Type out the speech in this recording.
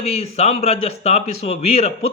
ಸಾಮ್ರಾಜ್ಯ ಸ್ಥಾಪಿಸುವ ವೀರ.